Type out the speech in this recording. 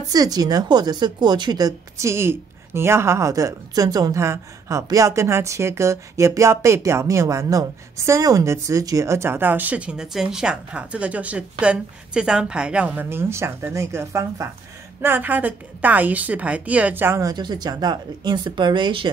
自己呢，或者是过去的记忆，你要好好的尊重它，好，不要跟它切割，也不要被表面玩弄，深入你的直觉而找到事情的真相。好，这个就是跟这张牌让我们冥想的那个方法。那它的大仪式牌第二张呢，就是讲到 inspiration。